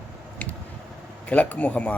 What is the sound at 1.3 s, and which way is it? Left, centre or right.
Speech, left.